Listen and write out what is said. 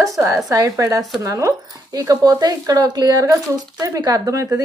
Side పెట్టేస్తున్నాను. ఇకపోతే ఇక్కడ క్లియర్గా చూస్తే మీకు అర్థమవుతుంది.